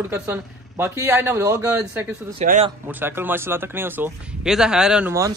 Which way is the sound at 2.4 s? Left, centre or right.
Right.